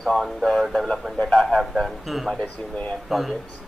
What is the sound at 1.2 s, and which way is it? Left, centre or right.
Speech, centre.